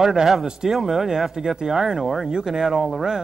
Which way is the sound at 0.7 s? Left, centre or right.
Centre.